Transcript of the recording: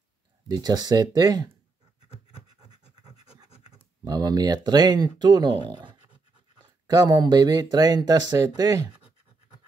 17. Mamma mia, 31. Come on, baby, 37.